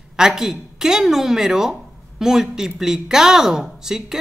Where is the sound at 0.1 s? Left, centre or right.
Centre.